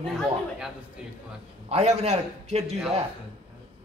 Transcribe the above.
Moonwalk. Add this to your collection. I haven't had a kid do that. Allison.